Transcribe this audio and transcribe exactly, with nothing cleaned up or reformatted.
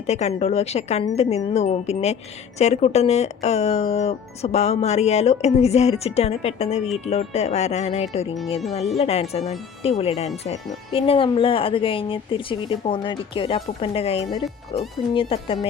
കണ്ടോളൂ, പക്ഷെ കണ്ട് നിന്ന് പോവും. പിന്നെ ചെറുക്കുട്ടന് സ്വഭാവം മാറിയാലോ എന്ന് വിചാരിച്ചിട്ടാണ് പെട്ടെന്ന് വീട്ടിലോട്ട് വരാനായിട്ട് ഒരുങ്ങിയത്. നല്ല ഡാൻസായിരുന്നു, അടിപൊളി ഡാൻസായിരുന്നു. പിന്നെ നമ്മൾ അത് കഴിഞ്ഞ് തിരിച്ച് വീട്ടിൽ പോകുന്ന വഴിക്ക് ഒരു അപ്പൂപ്പന്റെ കയ്യിൽ നിന്ന് ഒരു കുഞ്ഞു തത്തമ്മ.